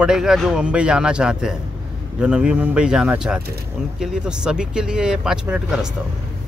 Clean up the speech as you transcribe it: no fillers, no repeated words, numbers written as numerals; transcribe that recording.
पड़ेगा। जो मुंबई जाना चाहते हैं, जो नवी मुंबई जाना चाहते हैं, उनके लिए तो सभी के लिए ये 5 मिनट का रास्ता होगा।